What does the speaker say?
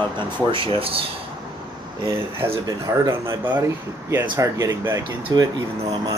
I've done 4 shifts. Has it been hard on my body? Yeah, it's hard getting back into it, even though I'm on.